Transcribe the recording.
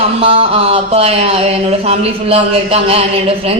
அம்மா, அப்பா, என்னோட ஃபேமிலி ஃபுல்லாக அங்கே இருக்காங்க. அண்ட் என்னோட ஃப்ரெண்ட்ஸ்.